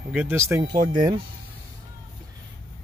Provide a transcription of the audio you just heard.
We'll get this thing plugged in.